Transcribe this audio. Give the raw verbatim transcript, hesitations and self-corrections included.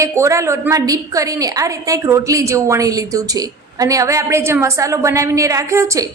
કોરા લોટમાં ડીપ કરીને આ રીતના એક રોટલી જેવું વણી લીધું છે. અને હવે આપણે જે મસાલો બનાવીને રાખ્યો છે.